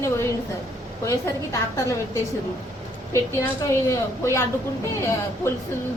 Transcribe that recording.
పోయిండు సార్. పోయేసరికి ట్రాక్టర్లో పెట్టేసారు. పెట్టినాక ఈయన పోయి అడ్డుకుంటే పోలీసులు.